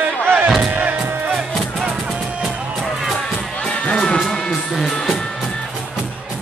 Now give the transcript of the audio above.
That was a jump mistake.